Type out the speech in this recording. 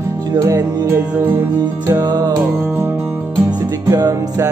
Tu n'aurais ni raison ni tort. C'était comme ça.